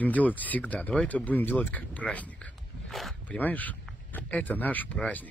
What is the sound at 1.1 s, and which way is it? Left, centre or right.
Speech, centre.